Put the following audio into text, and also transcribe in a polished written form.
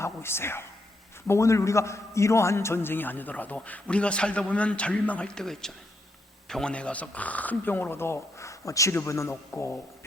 하고 있어요. 뭐 오늘 우리가 이러한 전쟁이 아니더라도 우리가 살다 보면 절망할 때가 있잖아요. 병원에 가서 큰 병으로도 치료비는 없고.